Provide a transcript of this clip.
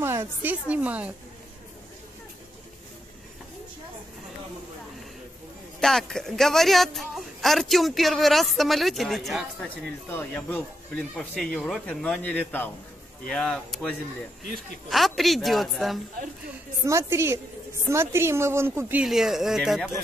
Все снимают. Так, говорят, Артем первый раз в самолете летит. Я, кстати, не летал. Я был, блин, по всей Европе, но не летал. Я по земле. А придется. Да. Смотри, смотри, мы вон купили этот.